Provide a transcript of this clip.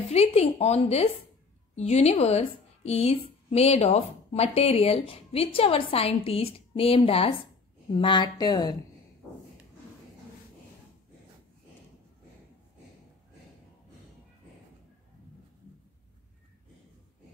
Everything on this universe is made of material which our scientists named as matter.